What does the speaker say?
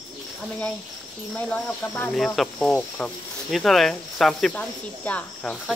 เอาไหมไง 4 ไม้ 100 เอากลับบ้าน อันนี้สะโพกครับ นี่เท่าไหร่ 30 30 จ้ะ 30